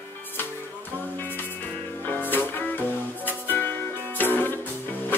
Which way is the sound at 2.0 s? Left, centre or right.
Left.